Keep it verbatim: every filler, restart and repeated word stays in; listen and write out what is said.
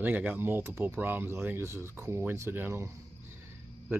I think I got multiple problems. I think this is coincidental. But